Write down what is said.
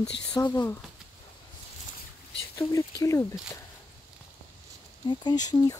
Интересовало. Все-то улитки любят. Я, конечно, не